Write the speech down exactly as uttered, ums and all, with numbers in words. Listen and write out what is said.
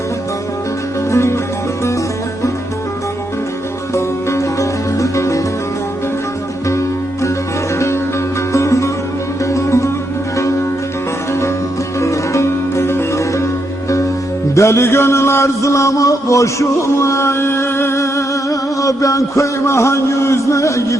Deli gönül arzulama boşuna, ben köyüme hangi yüzle.